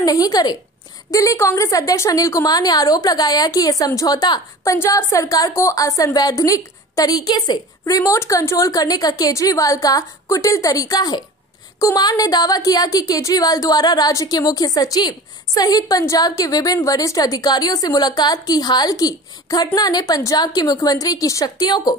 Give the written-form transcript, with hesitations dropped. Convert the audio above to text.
नहीं करे। दिल्ली कांग्रेस अध्यक्ष अनिल कुमार ने आरोप लगाया कि यह समझौता पंजाब सरकार को असंवैधानिक तरीके से रिमोट कंट्रोल करने का केजरीवाल का कुटिल तरीका है। कुमार ने दावा किया कि केजरीवाल द्वारा राज्य के मुख्य सचिव सहित पंजाब के विभिन्न वरिष्ठ अधिकारियों से मुलाकात की हाल की घटना ने पंजाब के मुख्यमंत्री की शक्तियों को।